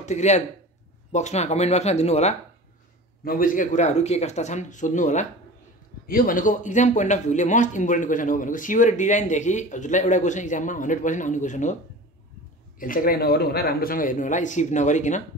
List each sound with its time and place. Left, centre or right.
0.0 s speech: left
12.7 s speech: left